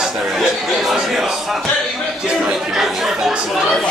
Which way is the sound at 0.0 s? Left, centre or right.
Centre.